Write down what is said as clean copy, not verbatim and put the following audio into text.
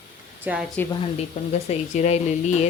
चहाची भांडी पण घसायची राहिलेली आहे.